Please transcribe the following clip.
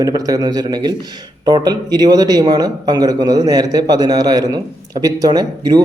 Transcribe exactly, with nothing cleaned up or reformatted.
പ്രത്യേകത എന്ന് വെച്ചിട്ടുണ്ടെങ്കിൽ ടോട്ടൽ ഇരുപത് ടീമാണ് പങ്കെടുക്കുന്നത്. നേരത്തെ പതിനാറായിരുന്നു. അപ്പോൾ ഇത്തവണ ഗ്രൂപ്പ്.